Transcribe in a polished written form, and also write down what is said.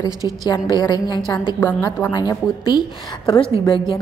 Cucian piring yang cantik banget, warnanya putih. Terus di bagian